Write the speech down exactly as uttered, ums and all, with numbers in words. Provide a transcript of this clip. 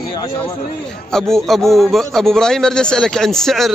أبو أبو أبو إبراهيم، أريد أسألك عن سعر.